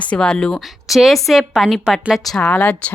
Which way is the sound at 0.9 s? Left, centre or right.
Centre.